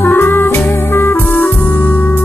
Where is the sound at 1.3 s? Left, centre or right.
Left.